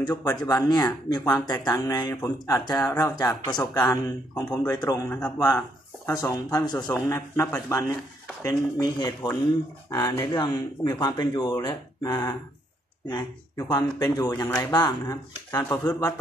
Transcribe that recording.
ยุคปัจจุบันเนี่ยมีความแตกต่างในผมอาจจะเล่าจากประสบการณ์ของผมโดยตรงนะครับ ว่าพระสงฆ์พระภิกษุสงฆ์ในณปัจจุบันเนี่ยเป็นมีเหตุผล ในเรื่องมีความเป็นอยู่และ ไงมีความเป็นอยู่อย่างไรบ้างนะครับ การประพฤติวัด